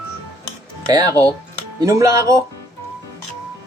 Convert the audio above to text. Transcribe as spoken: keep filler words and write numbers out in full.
Kaya ako, inom lang ako.